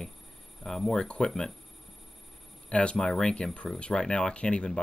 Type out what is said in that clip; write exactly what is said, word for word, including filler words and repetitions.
uh, more equipment as my rank improves. Right now I can't even buy.